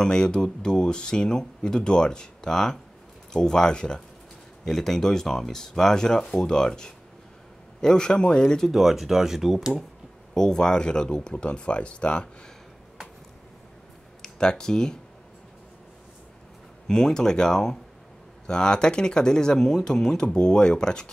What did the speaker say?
Meio do sino e do Dorje, tá? Ou Vajra. Ele tem dois nomes, Vajra ou Dorje. Eu chamo ele de Dorje, Dorje duplo ou Vajra duplo, tanto faz, tá? Tá aqui. Muito legal. Tá? A técnica deles é muito, muito boa. Eu pratiquei.